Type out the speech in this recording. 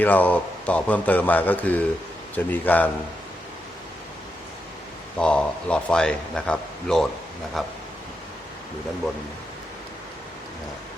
ที่เราต่อเพิ่มเติมมาก็คือจะมีการ ต่อหลอดไฟนะครับโหลดนะครับ อยู่ด้านบน นะฮะ